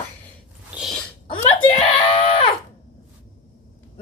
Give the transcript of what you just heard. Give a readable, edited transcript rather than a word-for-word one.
엄마 뒤에!